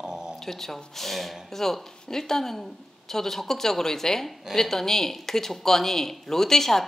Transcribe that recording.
좋죠. 예. 그래서 일단은 저도 적극적으로 이제 그랬더니 그 조건이 로드샵.